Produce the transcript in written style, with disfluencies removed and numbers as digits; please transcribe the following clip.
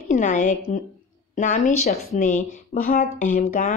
नायक नामी शख्स ने बहुत अहम काम।